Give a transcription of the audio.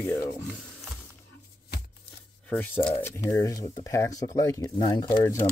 We go. First side. Here's what the packs look like. You get 9 cards in a